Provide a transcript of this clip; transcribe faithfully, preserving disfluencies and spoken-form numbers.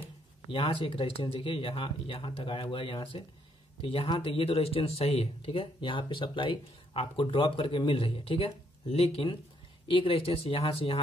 यहाँ से एक रेजिस्टेंस देखिए यहाँ यहाँ तक आया हुआ है यहाँ से, तो यहाँ तो ये तो रेजिस्टेंस सही है, ठीक है, यहाँ पे सप्लाई आपको ड्रॉप करके मिल रही है, ठीक है। लेकिन एक रेजिस्टेंस यहाँ से यहाँ।